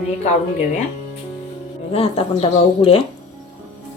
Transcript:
हे काढून घेऊया. बघा, आता आपण डबा उघडूया.